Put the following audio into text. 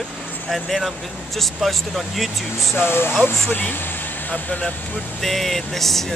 And then I'm going to just post it on YouTube. So hopefully I'm going to put there this.